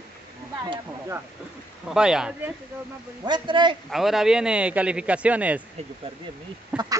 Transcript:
Vaya. Muestre. Ahora viene calificaciones. Yo perdí el mío.